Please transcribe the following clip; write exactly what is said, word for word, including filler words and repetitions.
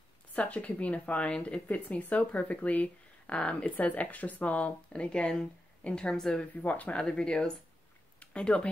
Such a Cavina find. It fits me so perfectly. Um, it says extra small, and again, in terms of if you've watched my other videos, I don't pay